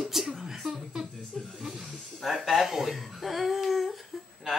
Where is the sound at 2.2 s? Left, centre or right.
Centre.